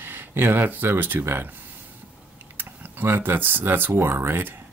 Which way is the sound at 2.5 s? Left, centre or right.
Right.